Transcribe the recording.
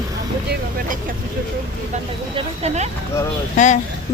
হ্যাঁ।